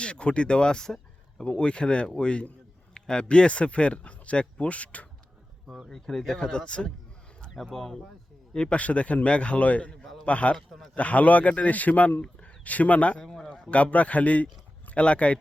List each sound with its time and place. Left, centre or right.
0.0 s speech: left
5.9 s speech: centre
8.5 s speech: left
8.8 s a man's voice: left
10.0 s a sound: centre
10.2 s a man's voice: left
13.2 s a sound: centre
13.7 s a man's voice: left